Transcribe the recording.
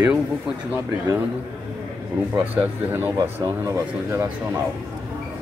Eu vou continuar brigando por um processo de renovação, renovação geracional.